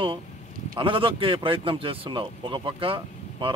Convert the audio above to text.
అణగదొక్కే ప్రయత్నం చేస్తున్నావు. ఒక పక్క మా